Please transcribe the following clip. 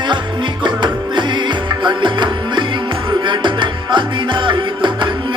അഗ്നി കൊളുത്ത് കളിയൊന്ന് മുറുകട്ടെ, അതിനായി തുടങ്ങ.